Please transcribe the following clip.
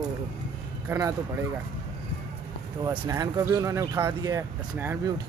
करना तो पड़ेगा। तो हसनैन को भी उन्होंने उठा दिया है, हसनैन भी उठ।